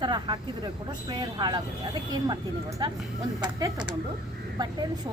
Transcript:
ಥರ ಹಾಕಿದರೆ ಕೂಡ ಸ್ಪ್ರೇಯರ್ ಹಾಳಾಗುತ್ತೆ. ಅದಕ್ಕೆ ಏನು ಮಾಡ್ತೀನಿ ಗೊತ್ತಾ? ಒಂದು ಬಟ್ಟೆ ತೊಗೊಂಡು ಬಟ್ಟೆಯಲ್ಲಿ.